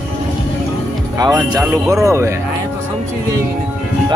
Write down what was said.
ખાવાનું ચાલુ કરો હવે. તો સમજી.